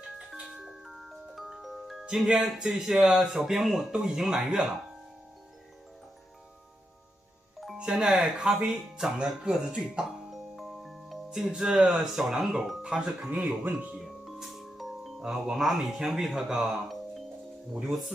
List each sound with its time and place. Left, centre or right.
0.0 s music: centre
7.7 s speech: centre
13.3 s speech: centre
13.9 s speech: centre